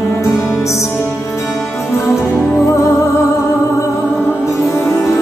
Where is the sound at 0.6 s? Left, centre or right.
Left.